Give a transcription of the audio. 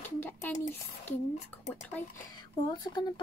Can get any skins quickly. We're also going to